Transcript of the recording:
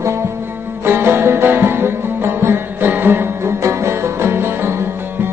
(no speech)